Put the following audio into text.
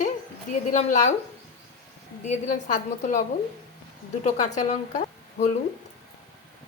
দিয়ে দিলাম লাউ, দিয়ে দিলাম স্বাদ মতো লবণ, দুটো কাঁচা লঙ্কা, হলুদ।